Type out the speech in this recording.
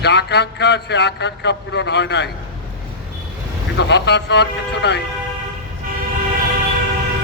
যে আকাঙ্ক্ষা, সে আকাঙ্ক্ষা পূরণ হয় নাই, কিন্তু হতাশ হওয়ার কিছু নাই।